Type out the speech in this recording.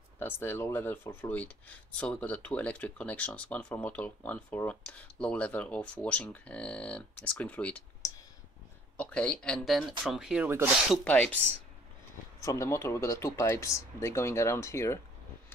That's the low level for fluid. So we got the two electric connections, one for motor, one for low level of washing screen fluid. Okay, and then from here we got the two pipes. From the motor we got the two pipes, they're going around here.